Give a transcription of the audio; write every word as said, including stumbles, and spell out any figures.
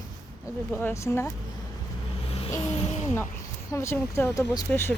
Żeby była jasne. I no, zobaczymy, który autobus pierwszy.